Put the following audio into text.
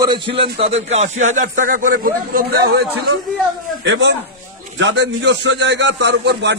করেছিলেন তাদেরকে 80,000 টাকা করে ক্ষতিপূরণ দেওয়া হয়েছিল এবং যাদের নিজস্ব জায়গা তার উপর।